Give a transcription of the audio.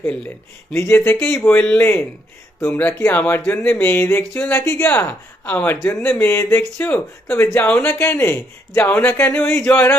ফেললেন। নিজে থেকেই বললেন, তোমরা কি আমার জন্যে মেয়ে দেখছো নাকি গা? আমার জন্যে মেয়ে দেখছো? তবে যাও না কেনে, যাও না কেন ওই জয়রাম।